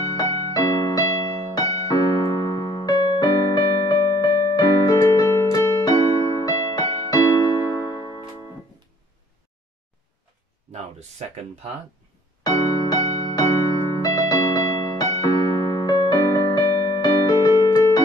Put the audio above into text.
Now the second part.